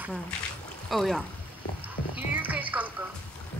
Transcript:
Oh ja. Hier kun je het kopen.